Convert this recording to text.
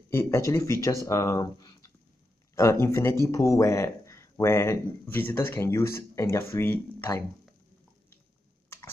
It actually features a infinity pool where visitors can use in their free time.